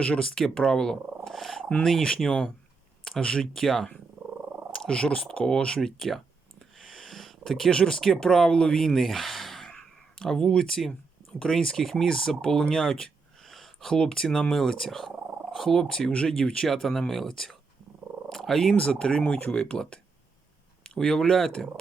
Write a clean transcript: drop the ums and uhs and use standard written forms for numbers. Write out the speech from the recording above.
Жорстке правило нинішнього життя, жорсткого життя. Таке жорстке правило війни. А вулиці українських міст заполоняють хлопці на милицях. Хлопці і вже дівчата на милицях. А їм затримують виплати. Уявляєте?